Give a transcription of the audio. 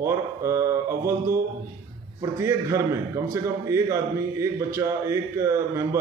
और अव्वल तो प्रत्येक घर में कम से कम एक आदमी, एक बच्चा, एक मेंबर।